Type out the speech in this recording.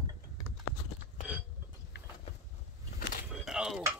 Oh.